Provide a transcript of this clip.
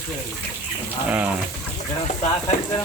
হ্যাঁ। চা খাইছে।